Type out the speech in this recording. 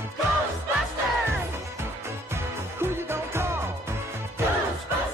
Ghostbusters! Who you gonna call? Ghostbusters!